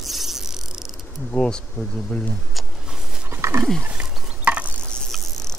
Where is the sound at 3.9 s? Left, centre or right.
Right.